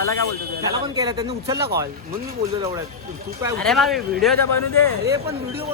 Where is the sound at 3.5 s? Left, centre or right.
Centre.